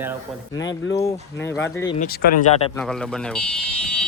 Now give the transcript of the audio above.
નહીં બ્લુ નહીં વાદળી, મિક્સ કરીને જ આ ટાઈપનો કલર બનાવ્યો.